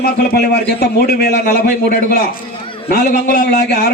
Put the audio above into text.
మాకులపల్లి వారి జత 3043 అడుగుల 4 అంగుళాలు లాగి 6.